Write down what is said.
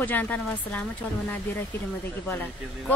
Xo'jani taniyapsizlarmi? Chol va nabira filmidagi bola.